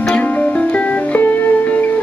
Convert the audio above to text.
(no speech)